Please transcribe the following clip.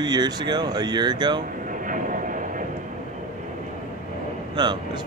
2 years ago? A year ago? No, it was